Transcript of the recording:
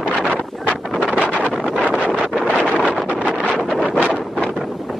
(no speech)